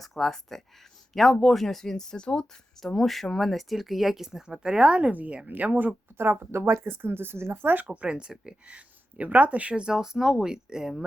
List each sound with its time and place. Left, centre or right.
0.0 s speech: centre
2.8 s speech: centre
5.1 s speech: right
6.5 s speech: right
6.9 s speech: right
7.9 s speech: right
9.8 s speech: centre